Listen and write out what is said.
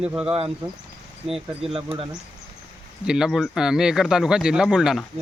फळगाव आहे आमचं, मेहकर, जिल्हा बुलढाणा. मेहकर तालुका, जिल्हा बुलढाणा.